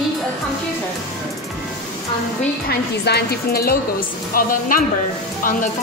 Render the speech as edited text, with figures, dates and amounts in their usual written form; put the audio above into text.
Need a computer, and we can design different logos or the number on the.